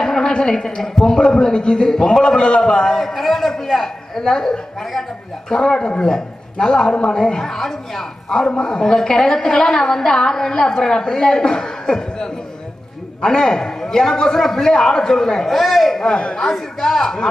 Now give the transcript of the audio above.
பொம்பளை பிள்ளை நிக்குது. பொம்பளை பிள்ளைதாப்பா. எல்லாரும் கரகாட்ட பிள்ளை நல்லா ஆடுமானே? ஆடுமா? உங்க கிரகத்துக்கெல்லாம் நான் வந்து ஆடுறேன்ல, அப்புறம் அப்படிதான் இருக்கும். அண்ணே எனக்கோசரம் பிள்ளைய ஆட சொல்லுனே. காசு இருக்கா?